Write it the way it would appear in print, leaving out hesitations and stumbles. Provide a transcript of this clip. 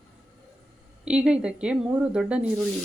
ಈಗ ಇದಕ್ಕೆ 3 ದೊಡ್ಡ ನೀರುಳ್ಳಿ.